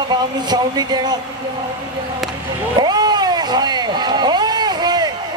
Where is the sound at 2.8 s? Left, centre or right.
Centre.